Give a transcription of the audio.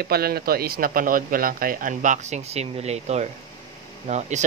Pala na to is napanood ko lang kay Unboxing Simulator. No, isa